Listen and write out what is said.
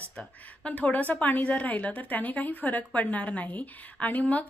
असतं, पण थोडंसं पाणी जर राहिलं तर त्याने काही फरक पडणार नाही आणि मग.